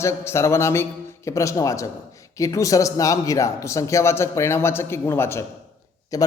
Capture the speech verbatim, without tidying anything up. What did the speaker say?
સર્વનામિક કે પ્રશ્નવાચક? કેટલું સરસ નામ ગીરા, તો સંખ્યાવાચક, પરિણામવાચક કે ગુણવાચક? ત્યારબાદ.